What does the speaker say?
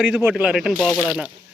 இது போட்டுக்கலாம், ரிட்டன் போகக்கூடாதுன்னா.